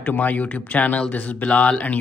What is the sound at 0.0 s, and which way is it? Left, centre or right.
A man's voice, centre.